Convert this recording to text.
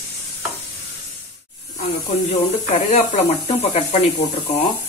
நாங்கள் கொஞ்சோண்டு கருவேப்பிலை மட்டும் இப்போ கட் பண்ணி போட்டிருக்கோம்.